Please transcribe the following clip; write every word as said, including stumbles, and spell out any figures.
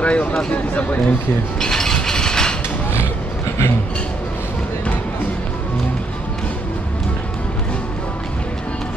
Try, you'll not be disappointed. Thank you.